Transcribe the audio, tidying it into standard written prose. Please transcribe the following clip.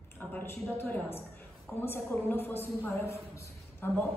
A partir da torácica, como se a coluna fosse um parafuso, tá bom?